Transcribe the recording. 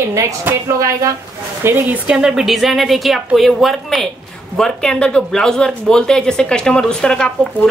Next catalogue आएगा, ये देखिए इसके अंदर भी डिजाइन है। देखिए आपको ये वर्क में, वर्क के अंदर जो ब्लाउज वर्क बोलते हैं जैसे कस्टमर, उस तरह का आपको पूरा।